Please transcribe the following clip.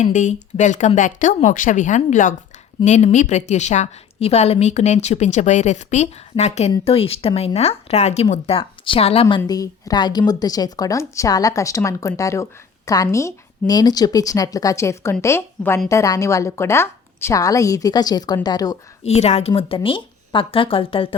అండి, welcome back to Moksha Vihaan blogs. నేను మీ ప్రత్యూష. ఇవాళ మీకు నేను చూపించబోయే రెసిపీ నాకెంతో ఇష్టమైన రాగి ముద్ద. చాలామంది రాగి ముద్ద చేసుకోవడం చాలా కష్టం అనుకుంటారు, కానీ నేను చూపించినట్లుగా చేసుకుంటే వంట రాని వాళ్ళు కూడా చాలా ఈజీగా చేసుకుంటారు. ఈ రాగి ముద్దని పక్కా కొలతలతో.